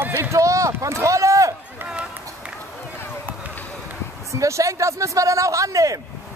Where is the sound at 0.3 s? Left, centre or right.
Right.